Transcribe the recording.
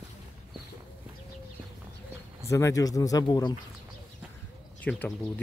За надежным забором. Чем там будут?